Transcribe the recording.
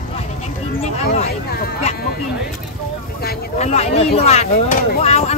ยังกินยังอร่อย อยากบ่กิน อร่อยลีลวดบ่เอา.